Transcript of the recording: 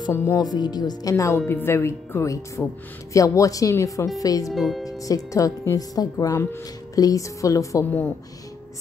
For more videos, and I will be very grateful. If you are watching me from Facebook, TikTok, Instagram, please follow for more.